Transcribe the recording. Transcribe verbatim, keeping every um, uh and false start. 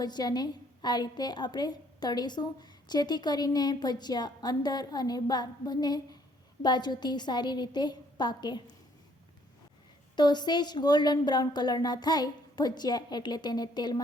ભજીયાને આ રીતે આપણે તળીશું, જેથી કરીને ભજીયા અંદર અને બહાર બંને બાજુથી સારી રીતે પાકે. તો સેજ ગોલ્ડન બ્રાઉન કલરના થાય ભજીયા એટલે તેને તેલમાં.